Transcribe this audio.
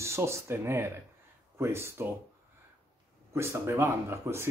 Sostenere questa bevanda, qualsiasi.